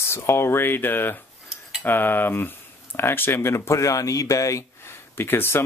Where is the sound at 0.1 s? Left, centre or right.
Left.